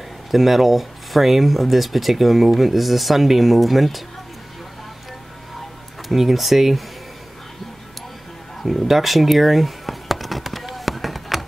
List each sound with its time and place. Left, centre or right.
0.3 s speech: centre
6.0 s speech: centre
8.6 s a sound: centre